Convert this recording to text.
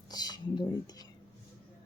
দড়ি দিয়ে।